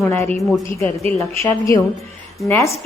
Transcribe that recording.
होणारी मोठी गर्दी लक्षात घेऊन न्यास.